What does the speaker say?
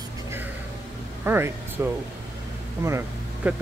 All right, so I'm gonna cut